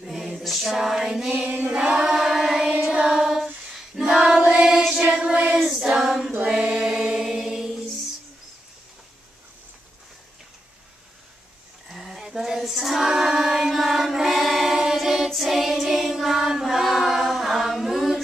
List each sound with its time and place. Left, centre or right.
0.0 s a capella: centre
0.7 s female singing: centre
1.7 s choir: centre
2.0 s music: centre
3.1 s female singing: centre
3.9 s child singing: centre
4.5 s choir: centre
5.0 s music: centre
5.6 s female singing: centre
6.7 s chant: centre
11.9 s child singing: centre
15.2 s choir: centre